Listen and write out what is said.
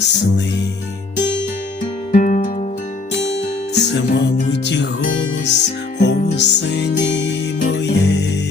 Сни. Це, мабуть, голос осені моєї.